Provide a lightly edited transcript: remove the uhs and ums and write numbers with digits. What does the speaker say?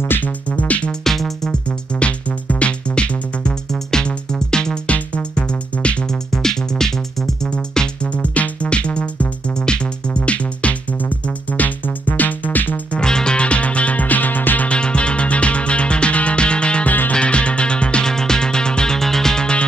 (no speech)